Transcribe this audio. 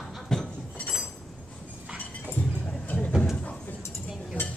Thank you.